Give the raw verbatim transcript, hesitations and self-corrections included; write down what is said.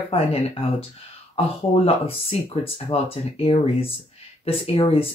Finding out a whole lot of secrets about an Aries. This Aries.